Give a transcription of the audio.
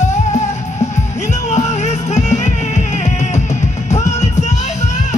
In the world is clear. All it's over.